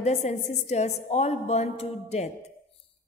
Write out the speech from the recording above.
Brothers and sisters all burned to death.